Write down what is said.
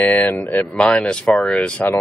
And mine, as far as, I don't